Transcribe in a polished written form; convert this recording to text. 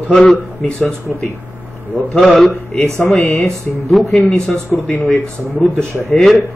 લોથલની સંસ્કૃતિ. લોથલ એ સમયે સિંધુ ખીણની સંસ્કૃતિનું એક સમૃદ્ધ શહેર.